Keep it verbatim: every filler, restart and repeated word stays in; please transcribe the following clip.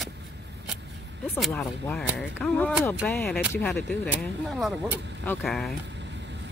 It's a lot of work. I don't feel bad that you had to do that. Not a lot of work. Okay.